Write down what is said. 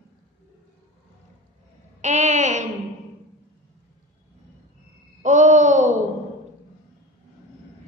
N O.